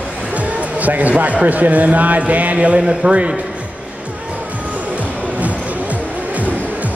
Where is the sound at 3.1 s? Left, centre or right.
Right.